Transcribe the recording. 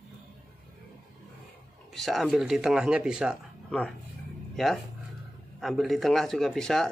Bisa ambil di tengahnya bisa. Nah, ya. Ambil di tengah juga bisa.